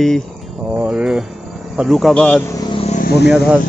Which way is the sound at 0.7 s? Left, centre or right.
Centre.